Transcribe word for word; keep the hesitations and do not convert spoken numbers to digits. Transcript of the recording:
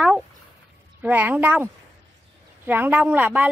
Rạng Đông. Rạng Đông là ba.